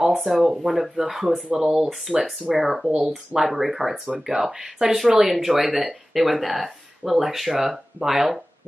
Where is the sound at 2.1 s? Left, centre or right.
Centre.